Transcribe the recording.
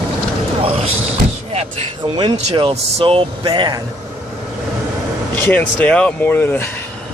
Oh shit, the wind chill's so bad. You can't stay out more than a